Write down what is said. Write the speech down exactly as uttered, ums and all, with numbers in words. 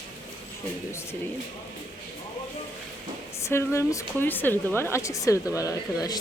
Şöyle göstereyim. Sarılarımız koyu sarı da var, açık sarı da var arkadaşlar.